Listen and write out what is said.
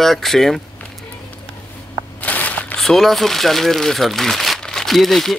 Back same 1695 रुपये sir जी। ये देखिए।